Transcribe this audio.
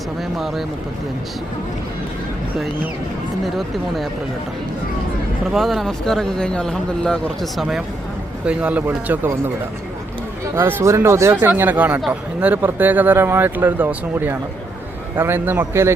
സമയം 6:35 കഴിഞ്ഞു. ഇന്ന് 23 ഏപ്രിൽ കേട്ടോ. പ്രഭാത നമസ്കാരമൊക്കെ കഴിഞ്ഞു. അൽഹംദുലില്ലാ, കുറച്ച് സമയം കഴിഞ്ഞ് നല്ല വെളിച്ചമൊക്കെ വന്നു വിടാം. എന്നാൽ സൂര്യന്റെ ഉദയമൊക്കെ ഇങ്ങനെ കാണാം കേട്ടോ. ഇന്നൊരു പ്രത്യേകതരമായിട്ടുള്ളൊരു ദിവസം കൂടിയാണ്. കാരണം ഇന്ന് മക്കയിലേക്ക്